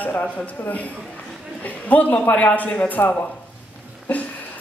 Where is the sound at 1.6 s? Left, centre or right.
Left.